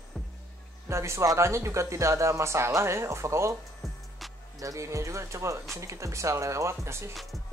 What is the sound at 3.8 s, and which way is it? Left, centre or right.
Music, centre.